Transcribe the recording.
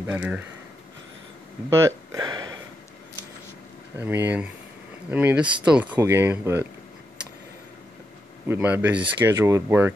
Better. But I mean, this is still a cool game, but with my busy schedule with work.